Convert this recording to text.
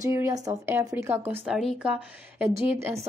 Algeria, South Africa, Costa Rica, Egypt and